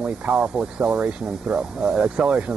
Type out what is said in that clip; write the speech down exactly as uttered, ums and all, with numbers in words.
Powerful acceleration and throw. Uh, acceleration.